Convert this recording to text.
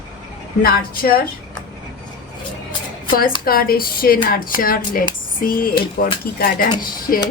Nurture. First card এসছে nurture. Let's see এরপর কি কার্ড আসছে।